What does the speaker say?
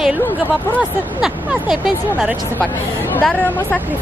E lungă, vaporoasă, na, asta e pensionară, ce să fac. Dar mă sacrific.